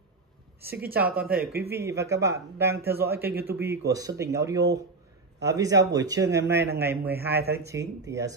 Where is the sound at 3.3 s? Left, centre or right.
Right.